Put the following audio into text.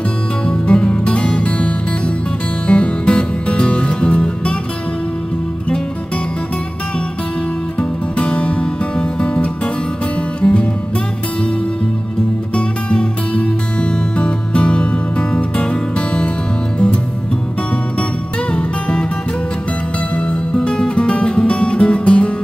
(no speech)